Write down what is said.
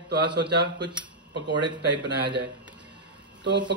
तो आज सोचा कुछ पकौड़े टाइप बनाया जाए। तो।